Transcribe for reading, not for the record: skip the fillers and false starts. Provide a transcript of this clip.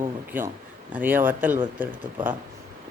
முக்கியம். நிறையா வத்தல் வறுத்து எடுத்துப்பாள்.